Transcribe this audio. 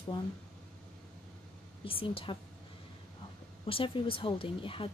One. He seemed to have, whatever he was holding, it had